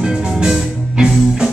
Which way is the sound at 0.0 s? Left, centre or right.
Centre.